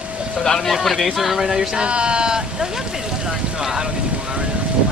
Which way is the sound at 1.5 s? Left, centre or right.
Right.